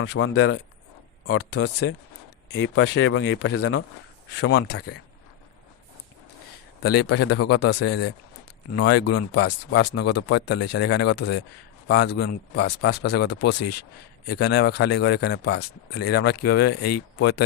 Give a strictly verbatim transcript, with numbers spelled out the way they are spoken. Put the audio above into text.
সমান দেওয়ার অর্থ হচ্ছে এই পাশে এবং এই পাশে যেন সমান থাকে। তাহলে এই পাশে দেখো কত আছে, এই যে নয় গুণন পাঁচ, পাঁচ নয় কত পঁয়তাল্লিশ, আর এখানে কত আছে পাঁচ গুণ পাঁচ, পাঁচ পাঁচে কত পঁচিশ, এখানে আবার খালি ঘর, এখানে পাঁচ। তাহলে এটা আমরা কীভাবে এই পঁয়তাল্লিশ।